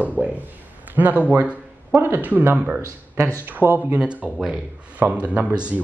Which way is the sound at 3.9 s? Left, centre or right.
Centre.